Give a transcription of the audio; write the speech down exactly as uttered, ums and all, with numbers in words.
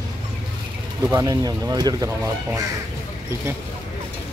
दुकानें नहीं होंगी, मैं विजिट कराऊंगा आपको वहाँ से, ठीक है।